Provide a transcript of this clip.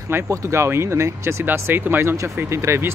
Lá em Portugal ainda, né? Tinha sido aceito, mas não tinha feito a entrevista.